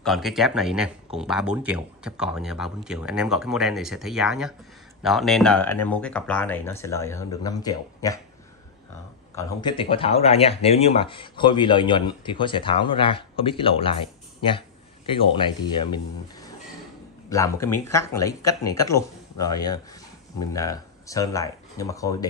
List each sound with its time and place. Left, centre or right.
0.0 s speech: centre
9.3 s speech: centre
15.1 s speech: centre
17.3 s speech: centre